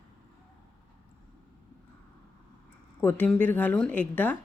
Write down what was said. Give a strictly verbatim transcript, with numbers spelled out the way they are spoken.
कोथिंबीर घालून एकदा.